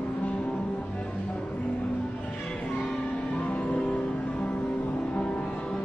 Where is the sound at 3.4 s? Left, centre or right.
Left.